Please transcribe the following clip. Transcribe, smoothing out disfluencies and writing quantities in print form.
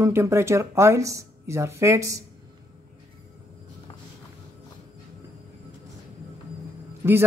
Room temperature oils, these are fats. These